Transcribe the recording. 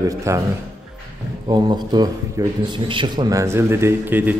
Bir təmir olunubdur. Gördüyünüz kimi işıqlı mənzildir, qeyd.